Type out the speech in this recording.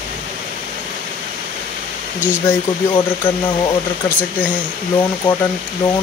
जिस भाई को भी ऑर्डर करना हो ऑर्डर कर सकते हैं। Lawn cotton, lawn.